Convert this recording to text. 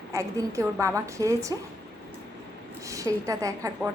একদিনকে ওর বাবা খেয়েছে, সেইটা দেখার পর।